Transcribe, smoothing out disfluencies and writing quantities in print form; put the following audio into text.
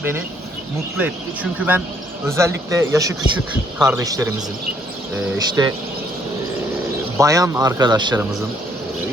Beni mutlu etti. Çünkü ben özellikle yaşı küçük kardeşlerimizin, işte bayan arkadaşlarımızın.